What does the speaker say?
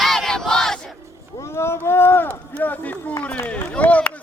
Булава! П'ятий курінь! Оплески!